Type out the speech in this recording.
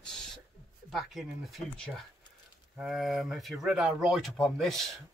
Back in the future. If you've read our write-up on this,